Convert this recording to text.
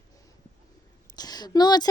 Ну, оце.